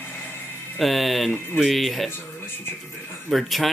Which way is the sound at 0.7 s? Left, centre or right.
Centre.